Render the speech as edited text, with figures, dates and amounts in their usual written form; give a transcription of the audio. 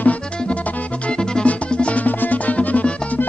(no speech)